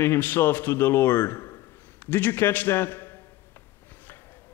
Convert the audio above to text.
Himself to the Lord. Did you catch that?